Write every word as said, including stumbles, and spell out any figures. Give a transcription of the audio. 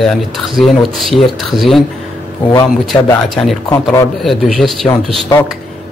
يعني التخزين وتسيير التخزين ومتابعة يعني ال contrôle de gestion de stock.